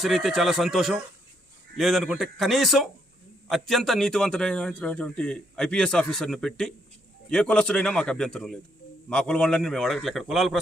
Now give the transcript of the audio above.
అయితే చాలా సంతోషం, లేదనుకుంటే కనీసం అత్యంత నీతివంతమైనటువంటి ఐపీఎస్ ఆఫీసర్ని పెట్టి ఏ కులస్తుడైనా మాకు అభ్యంతరం లేదు. మా కులం వాళ్ళని మేము అడగట్లేదు. ఇక్కడ కులాల.